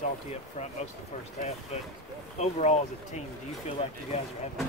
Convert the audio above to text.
Salty up front most of the first half, but overall as a team, do you feel like you guys are having